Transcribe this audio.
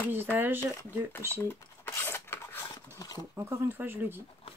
Visage de chez Kiko. Encore une fois, je le dis.